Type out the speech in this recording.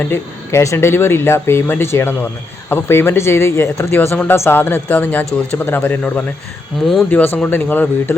Cash on delivery ഇല്ല, payment ചെയ്യണമെന്ന് പറഞ്ഞു. അപ്പോൾ പേയ്മെൻറ്റ് ചെയ്ത് എത്ര ദിവസം കൊണ്ടാണ് സാധനം എത്തുകയെന്ന് ഞാൻ ചോദിച്ചപ്പോൾ തന്നെ അവരെന്നോട് പറഞ്ഞു 3 ദിവസം കൊണ്ട് നിങ്ങളുടെ വീട്ടിൽ.